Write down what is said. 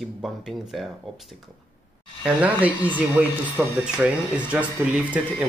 Keep bumping the obstacle. Another easy way to stop the train is just to lift it.